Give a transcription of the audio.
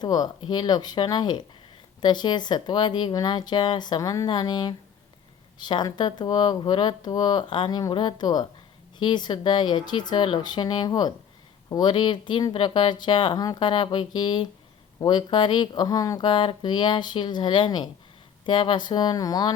हे लक्षण आहे. तसेच सत्वादी गुणाच्या संबंधाने शांतत्व, घोरत्व आणि मूढत्व ही सुद्धा याचीच लक्षणे होत. वरील तीन प्रकारच्या अहंकारापैकी वैकारिक अहंकार क्रियाशील झाल्याने त्यापासून मन.